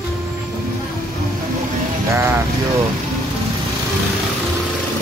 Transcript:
Yeah, you.